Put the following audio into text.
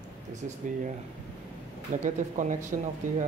This is the negative connection of the